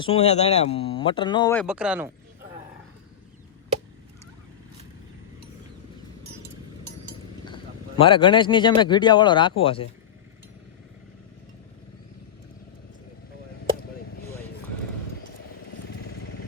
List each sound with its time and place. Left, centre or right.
0.0 s speech: centre
1.6 s speech: centre
7.4 s speech: centre